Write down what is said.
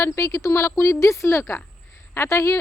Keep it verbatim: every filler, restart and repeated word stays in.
पैकी तुम्हाला कुणी दिसलं का? आता ही.